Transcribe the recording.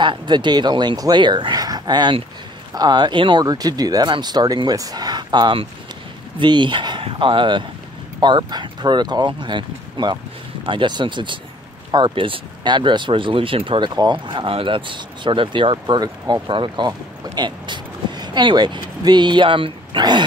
At the data link layer. And in order to do that, I'm starting with the ARP protocol. And, well, I guess since it's ARP is Address Resolution Protocol, that's sort of the ARP protocol. And anyway, the